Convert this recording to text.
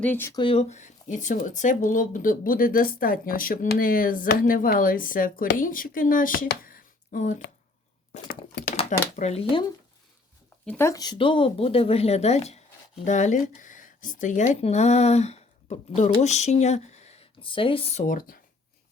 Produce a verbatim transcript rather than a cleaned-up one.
Водичкою, і це було буде достатньо, щоб не загнивалися корінчики наші. От. Так, прольємо. І так чудово буде виглядати далі, стоять на дорощення цей сорт.